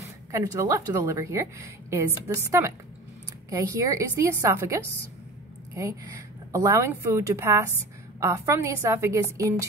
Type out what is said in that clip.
Kind of to the left of the liver here is the stomach. Okay, here is the esophagus, okay, allowing food to pass from the esophagus into